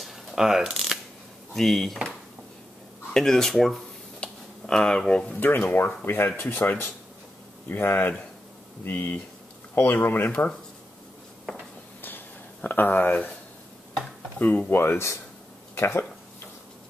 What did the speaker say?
The end of this war, well, during the war, we had two sides. You had the Holy Roman Empire, who was Catholic.